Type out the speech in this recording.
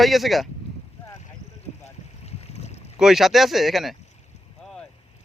হয়ে গেছে গা? কই সাথে আছে এখানে?